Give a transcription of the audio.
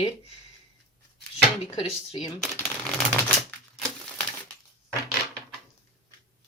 Şunu bir karıştırayım.